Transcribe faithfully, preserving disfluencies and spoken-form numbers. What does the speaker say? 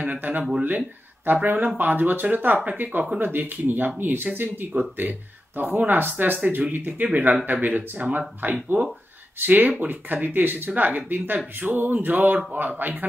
হ্যানা ত্যানা বললেন। তারপরে আমি বললাম, পাঁচ বছরে তো আপনাকে কখনো দেখিনি, আপনি এসেছেন কি করতে? তখন আস্তে আস্তে ঝুলি থেকে বেড়ালটা বেরোচ্ছে। আমার ভাইপো, সে পরীক্ষা দিতে এসেছিল, আগের দিন তার ভীষণ জ্বর, পায়খানা।